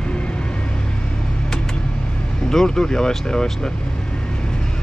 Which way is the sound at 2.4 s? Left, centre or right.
Centre.